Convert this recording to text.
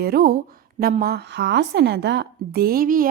ನಮ್ಮ ಹಾಸನದ ದೇವಿಯ.